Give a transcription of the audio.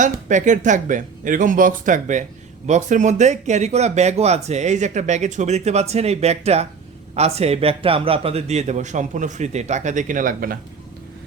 Packet থাকবে, এরকম box থাকবে, বক্সের মধ্যে ক্যারি করা ব্যাগও আছে। এই যে একটা ব্যাগের ছবি দেখতে পাচ্ছেন, এই ব্যাগটা আছে, এই ব্যাগটা আমরা আপনাদের দিয়ে দেবো সম্পূর্ণ ফ্রিতে, টাকা দিয়ে কিনা লাগবে না।